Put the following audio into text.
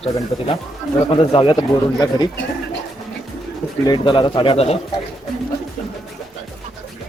गणपतीला. तर आपण आता जाऊया आता बोरिवलीला घरी. खूप लेट झाला, आता 8:30 झाले.